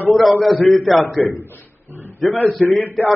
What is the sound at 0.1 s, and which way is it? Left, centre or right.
A man's voice, centre.